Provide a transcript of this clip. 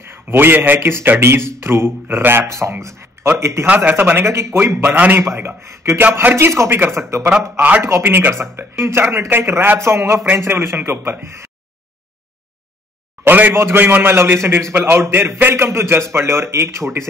वो ये है कि studies through rap songs. और इतिहास ऐसा बनेगा कि कोई बना नहीं पाएगा, क्योंकि आप हर चीज कॉपी कर सकते हो पर आप आर्ट कॉपी नहीं कर सकते। 3-4 मिनट का एक रैप सॉन्ग होगा फ्रेंच रेवोल्यूशन के ऊपर। Alright, what's going on my lovely people out there, welcome to Just Padh Le। और एक छोटी सी